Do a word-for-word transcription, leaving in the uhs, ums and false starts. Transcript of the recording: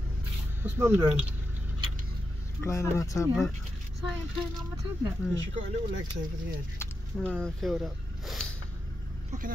What's Mum doing? Playing on her tablet. Yeah. So I'm playing on my tablet. Mm. She's got her little legs over the edge. No, filled up. Fucking